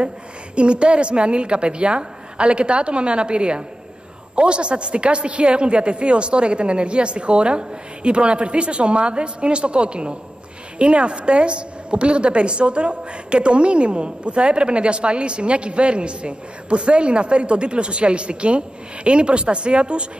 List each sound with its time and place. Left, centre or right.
0.6 s a woman's voice: right